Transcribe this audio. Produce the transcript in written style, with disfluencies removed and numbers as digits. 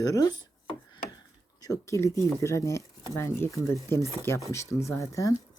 Çok kirli değildir. Hani ben yakında bir temizlik yapmıştım zaten.